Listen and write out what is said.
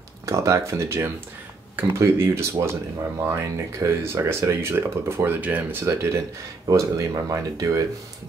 Got back from the gym. Completely just wasn't in my mind because, like I said, I usually upload before the gym, and since I didn't, it wasn't really in my mind to do it.